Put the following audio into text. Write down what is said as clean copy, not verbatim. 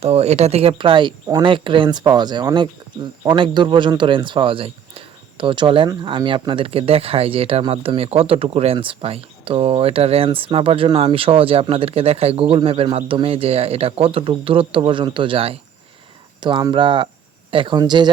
তো এটা থেকে প্রায় অনেক রেঞ্জ পাওয়া যায়, অনেক অনেক দূর পর্যন্ত রেঞ্জ পাওয়া যায়। তো চলেন আমি আপনাদেরকে দেখাই যে এটার মাধ্যমে কতটুকু রেঞ্জ পাই। তো এটা রেঞ্জ মাপার জন্য আমি সহজে আপনাদেরকে দেখাই গুগল ম্যাপের মাধ্যমে যে এটা কতটুকু দূরত্ব পর্যন্ত যায়। তো আমরা এখন যে